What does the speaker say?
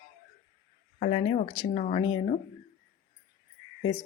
అలానే ఒక చిన్న ఆనియన్.